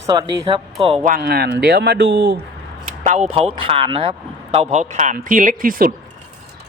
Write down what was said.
สวัสดีครับก็ว่างงาน เดี๋ยวมาดู เตาเผาถ่านนะครับ เตาเผาถ่านที่เล็กที่สุด